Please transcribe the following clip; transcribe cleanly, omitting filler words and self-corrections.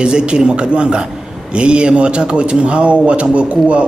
Ezekiel Mwakajwanga, yeye amewataka wahitimu hao watambue kuwa